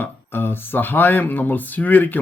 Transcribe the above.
സഹായം നമ്മൾ സ്വീകരിക്കും.